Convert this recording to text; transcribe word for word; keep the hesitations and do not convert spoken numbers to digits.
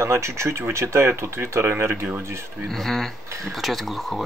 Она чуть-чуть вычитает у твиттера энергию, вот здесь вот видно. Угу. И получается глуховато.